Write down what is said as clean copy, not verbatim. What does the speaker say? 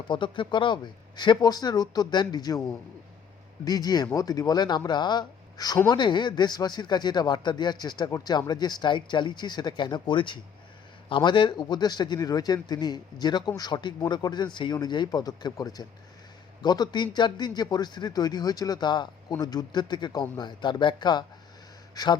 পদক্ষেপ করা হবে? সে প্রশ্নের উত্তর দেন ডিজিএমও। তিনি বলেন, আমরা সমানে দেশবাসীর কাছে এটা বার্তা দেওয়ার চেষ্টা করছি, আমরা যে স্ট্রাইক চালিয়েছি সেটা কেন করেছি। আমাদের উপদেষ্টা যিনি রয়েছেন তিনি যেরকম সঠিক মনে করেছেন সেই অনুযায়ী পদক্ষেপ করেছেন। গত 3-4 দিন যে পরিস্থিতি তৈরি হয়েছিল তা কোনো যুদ্ধের থেকে কম নয়। তার ব্যাখ্যা।